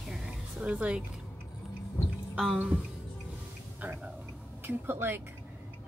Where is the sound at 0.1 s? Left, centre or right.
Centre.